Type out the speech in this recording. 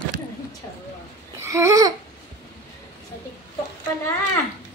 Charot. Sa TikTok pala.